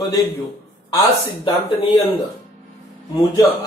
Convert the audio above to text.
તો દેખજો, આ સિદ્ધાંતની અંદર મુજબ.